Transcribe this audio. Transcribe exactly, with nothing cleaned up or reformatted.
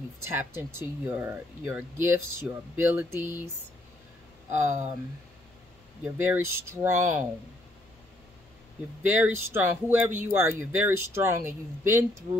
You've tapped into your, your gifts, your abilities. Um, you're very strong. You're very strong. Whoever you are, you're very strong, and you've been through.